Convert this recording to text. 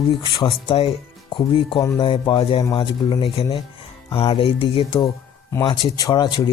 খুবই সস্তায়, খুবই কম দামে পাওয়া যায় মাছগুলো এখানে। আর এইদিকে তো মাছের ছড়াছড়ি।